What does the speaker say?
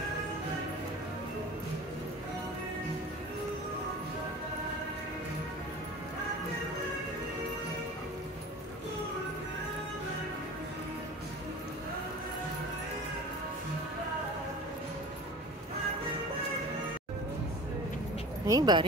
Hey, buddy.